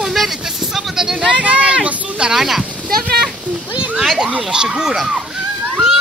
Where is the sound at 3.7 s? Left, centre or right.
Right.